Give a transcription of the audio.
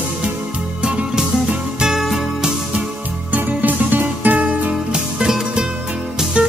(no speech)